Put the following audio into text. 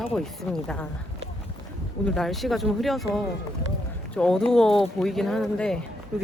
하고 있습니다. 오늘 날씨가 좀 흐려서 좀 어두워 보이긴 하는데 여기.